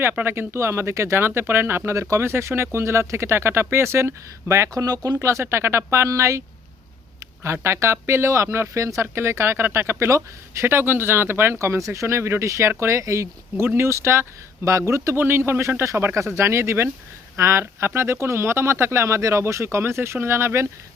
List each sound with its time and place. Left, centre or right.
0.0 s speech: right
2.0 s speech: right
2.2 s speech: right
4.7 s speech: right
5.2 s speech: right
7.4 s speech: right
15.1 s speech: right
15.8 s speech: right